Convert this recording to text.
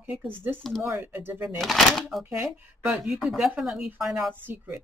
Okay, because this is more a divination, okay? But you could definitely find out secret.